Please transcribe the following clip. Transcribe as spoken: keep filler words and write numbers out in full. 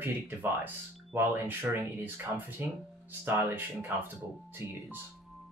Therapeutic device while ensuring it is comforting, stylish and comfortable to use.